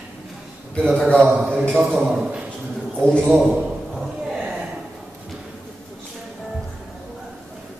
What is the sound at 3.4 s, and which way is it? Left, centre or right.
Speech, centre.